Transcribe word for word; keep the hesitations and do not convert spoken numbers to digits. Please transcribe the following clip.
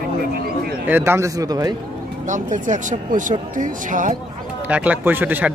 এর দাম যাচ্ছে কত ভাই? দাম চাইছে একশো পঁয়ষট্টি ষাট। এক লাখ পঁয়ষট্টি ষাট।